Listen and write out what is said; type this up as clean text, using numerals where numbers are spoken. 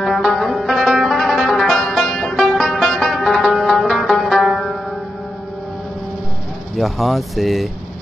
यहाँ से।